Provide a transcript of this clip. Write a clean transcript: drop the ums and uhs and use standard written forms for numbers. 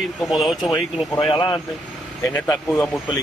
Como de 8 vehículos por ahí adelante, en esta curva muy peligrosa.